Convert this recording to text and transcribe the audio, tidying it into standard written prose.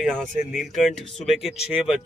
यहाँ से नीलकंठ सुबह के 6 बज।